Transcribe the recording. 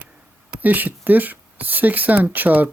Eşittir 80 çarpı.